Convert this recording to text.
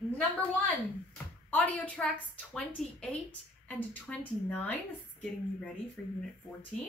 Number 1, audio tracks 28 and 29. This is getting you ready for Unit 14.